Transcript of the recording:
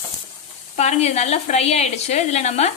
பாருங்க, இது நல்லா ஃப்ரை ஆயிடுச்சு. இதுல நம்ம